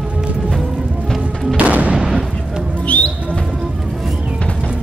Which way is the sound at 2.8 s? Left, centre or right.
Left.